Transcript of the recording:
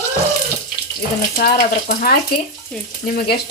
ಇದನ್ನ ಸಾರು ಅದಕ್ಕೆ ಹಾಕಿ ನಿಮಗೆ ಎಷ್ಟು.